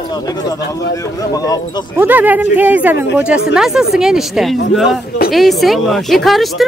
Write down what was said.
Bu da benim teyzemin kocası. Nasılsın enişte? İyisin. İyi karıştır.